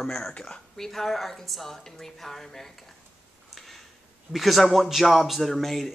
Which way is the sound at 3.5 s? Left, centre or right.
Centre.